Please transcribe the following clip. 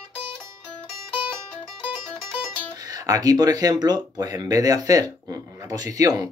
Aquí, por ejemplo, pues en vez de hacer una posición